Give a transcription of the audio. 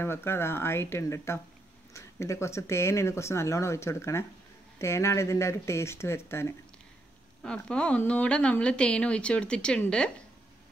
വെക്കാം. അത് ആയിട്ടുണ്ട് കേട്ടോ. ഇതിൽ കുറച്ച് തേനിന് കുറച്ച് നല്ലോണം ഒഴിച്ചു കൊടുക്കണേ. തേനാണ് ഇതിന്റെ ഒരു ടേസ്റ്റ് വരുത്താൻ. അപ്പോൾ ഒന്നുകൂടെ നമ്മൾ തേൻ ഒഴിച്ചു കൊടുത്തിട്ടുണ്ട്.